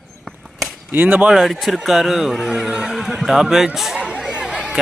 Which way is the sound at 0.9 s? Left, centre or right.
Right.